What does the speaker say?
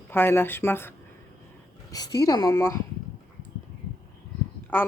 Paylaşmaq istəyirəm, amma.